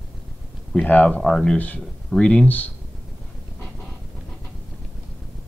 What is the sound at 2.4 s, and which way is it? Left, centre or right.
Speech, left.